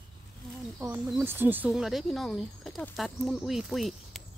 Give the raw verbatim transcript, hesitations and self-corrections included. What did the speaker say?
อ่อนๆมันมันสูงๆแล้วเด้พี่น้องนี่เขาเจ้าตัดมุนอุ้ยปุ้ย